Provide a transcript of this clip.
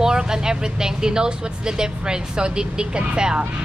Pork and everything. They knows what's the difference, so they can tell.